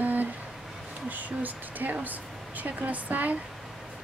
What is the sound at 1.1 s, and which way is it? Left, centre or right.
Speech, right.